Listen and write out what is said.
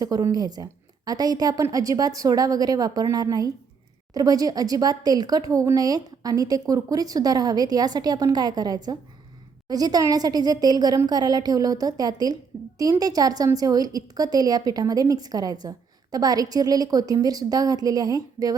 करून घ्यायचं आहे. आता इथे आपण अजिबात सोडा वगैरे वापरणार नाही. तर भजी अजिबात तेलकट होऊ नयेत आणि ते कुरकुरीतसुद्धा राहावेत यासाठी आपण काय करायचं, भजी तळण्यासाठी जे तेल गरम करायला ठेवलं होतं त्यातील 3 ते 4 चमचे होईल इतकं तेल या पिठामध्ये मिक्स करायचं. तर बारीक चिरलेली कोथिंबीरसुद्धा घातलेली आहे.